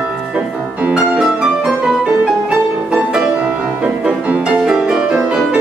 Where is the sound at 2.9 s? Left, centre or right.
Centre.